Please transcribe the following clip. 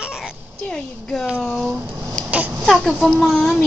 There you go. Talking for mommy.